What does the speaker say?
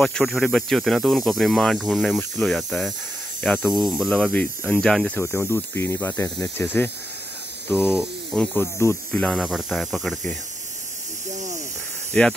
बहुत छोटे छोटे बच्चे होते हैं ना, तो उनको अपनी माँ ढूंढना मुश्किल हो जाता है, या तो वो मतलब अभी अनजान जैसे होते हैं, वो दूध पी नहीं पाते हैं इतने अच्छे से, तो उनको दूध पिलाना पड़ता है पकड़ के, या तो।